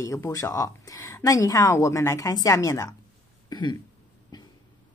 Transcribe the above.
一个部首。那你看啊，我们来看下面的。